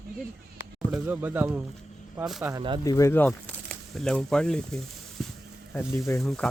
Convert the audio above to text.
આપણે જો બધા હું પાડતા હે ને હાર્દિકભાઈ જો આમ એટલે હું પાડી લીધી. હાર્દિકભાઈ હું.